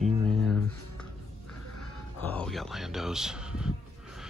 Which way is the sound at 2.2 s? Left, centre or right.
Centre.